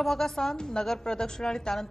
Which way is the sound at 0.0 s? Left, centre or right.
Centre.